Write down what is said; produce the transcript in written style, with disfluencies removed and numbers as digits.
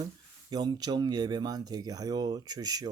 영적 예배만 되게 하여 주시옵소서.